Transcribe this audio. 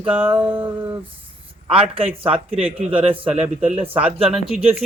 तांकां 8 काय 7 कितें एक्यूज अरेस्ट जाल्या, भितरले 7 जाणांची जेसी.